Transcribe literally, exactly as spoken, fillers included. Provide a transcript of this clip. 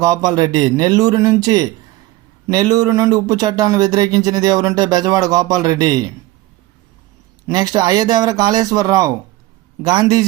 గోపాల్ రెడ్డి. నెల్లూరు నుంచి నెల్లూరు నుండి ఉప్పు చట్టాలను వ్యతిరేకించినది ఎవరంటే బెజవాడ గోపాల్ రెడ్డి. నెక్స్ట్ అయ్యదేవర కాళేశ్వరరావు గాంధీజీ.